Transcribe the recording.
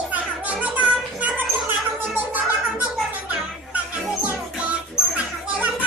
Phải học nghề mới tốt, nó có tương lai không nên tin nhau không nên cô sang đầu. Bạn nào nuôi treo nuôi tre, còn phải học nghề.